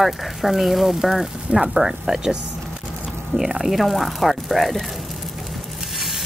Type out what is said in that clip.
Dark for me, a little burnt, not burnt, but just, you know, you don't want hard bread.